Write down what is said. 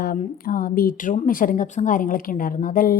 ബീറ്ററും measuring കപ്സും കാര്യങ്ങളൊക്കെ ഉണ്ടായിരുന്നു. അതെല്ലാം.